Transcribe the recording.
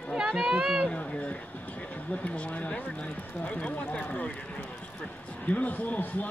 Check this line out here. She's lifting the line up some nice stuff here in the bottom. Giving us a little slow.